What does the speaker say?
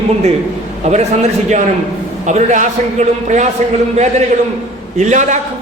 ഉണ്ട്. അവരെ സന്ദർശിക്കാനും അവരുടെ ആശങ്കകളും പ്രയാസങ്ങളും വേദനകളും ഇല്ലാതാക്കുക.